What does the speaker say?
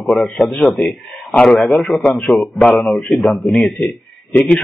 করার সাথে সাথে আরও 11% বাড়ানোর সিদ্ধান্ত নিয়েছে। একই।